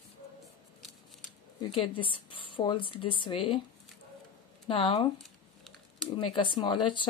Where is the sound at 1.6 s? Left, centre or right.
Centre.